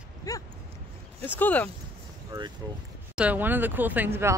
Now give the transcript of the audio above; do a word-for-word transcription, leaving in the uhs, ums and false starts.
Yeah, it's cool though. Very cool. So one of the cool things about